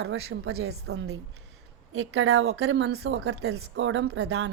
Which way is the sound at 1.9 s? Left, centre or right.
Right.